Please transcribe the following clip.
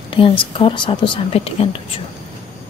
Dengan skor 1 sampai dengan 7.